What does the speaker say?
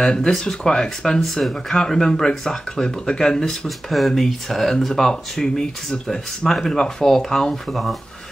This was quite expensive. I can't remember exactly, but again, this was per metre, and there's about 2 metres of this. Might have been about £4 for that.